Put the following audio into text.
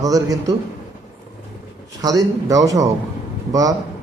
আপনাদের কিন্তু স্বাধীন ব্যবসা হোক বা।